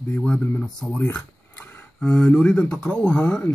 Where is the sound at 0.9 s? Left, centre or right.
Left.